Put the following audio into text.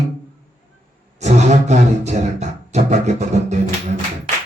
సహకరించారంట. చప్పట్లు కొడదాం దేవుని.